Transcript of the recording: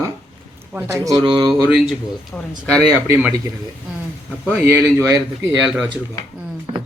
1.5 inch. ஒரு inch போதும். ஒரு இன்ச்சு. கரையை அப்படியே மடிக்கிறது. அப்போ 7 இன்ச்சு உயரத்துக்கு 7.5 வச்சுருக்கோம்.